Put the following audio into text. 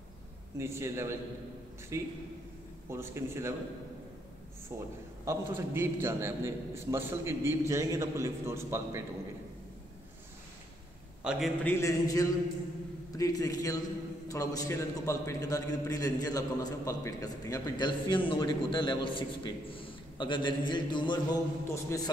नीचे लेवल 3 और उसके नीचे लेवल 4। आपने थोड़ा सा डीप जाना है, अपने इस मसल के डीप जाएंगे तो आपको lymph nodes palpate होंगे। आगे pre laryngeal, pre tracheal थोड़ा मुश्किल है इनको पाल्पेट करना, लेकिन प्री लेरिंजियल आप कम से कम पाल्पेट कर सकते हैं। यहाँ पे डेल्फियन नोड एक होता है लेवल 6 पे, अगर लेरिंजियल ट्यूमर हो तो उसमें।